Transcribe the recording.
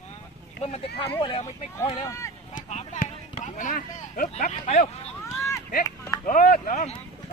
เมื่อมันจะข้ามหัวแล้วไม่คอยแล้ว มานะฮึบครับไปเร็ว เอ๊ะเออลอง